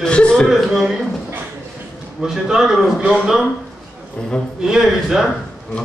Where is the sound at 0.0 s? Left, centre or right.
Centre.